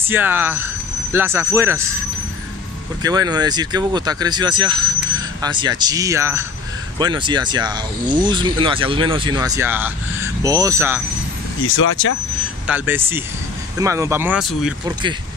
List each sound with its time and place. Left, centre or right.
0.0 s speech: centre
3.0 s speech: centre
11.6 s speech: left
12.6 s speech: centre